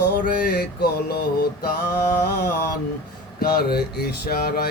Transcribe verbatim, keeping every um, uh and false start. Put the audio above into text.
করে কলতান, কার ইশারায়।